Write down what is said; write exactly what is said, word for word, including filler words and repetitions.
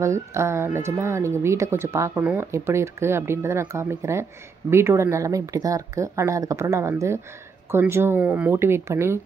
நிஜமாக நீங்கள் வீட்டை கொஞ்சம் பார்க்கணும், எப்படி இருக்குது அப்படின்றத நான் காமிக்கிறேன். வீட்டோட நிலமை இப்படி தான் இருக்குது. ஆனால் அதுக்கப்புறம் நான் வந்து கொஞ்சம் மோட்டிவேட் பண்ணி.